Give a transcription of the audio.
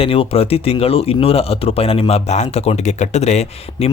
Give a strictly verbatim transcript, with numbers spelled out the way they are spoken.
ನೀವು ಪ್ರತಿ ತಿಂಗಳು ಇನ್ನೂರ ಹತ್ತು ರೂಪಾಯಿನ ನಿಮ್ಮ ಬ್ಯಾಂಕ್ ಅಕೌಂಟ್ಗೆ ಕಟ್ಟಿದ್ರೆ ನಿಮ್ಮ.